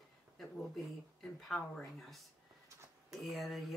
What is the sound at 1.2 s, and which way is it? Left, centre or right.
Speech, centre.